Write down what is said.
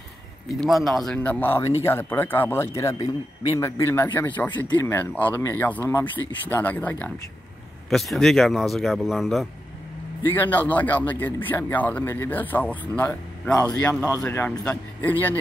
İdman Nazirliyindən müavini gəlib bura, qəbula girə bilməmişəm, heç vaxt girmədim. Adım yazılmamışdı, işlə əlaqədar gəlmişəm. Bəs digər nazir qəbullarında? Digər nazirlərin qəbuluna getmişəm, yardım eləyiblər, sağ olsunlar. Razıyam nazirlərimizdən. Eləyən.